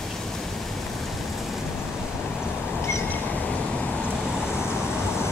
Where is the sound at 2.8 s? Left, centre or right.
Left.